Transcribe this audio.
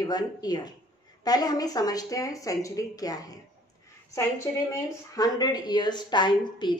Given year. पहले हमें समझते हैं सेंचुरी क्या है। Century means 100 years time period.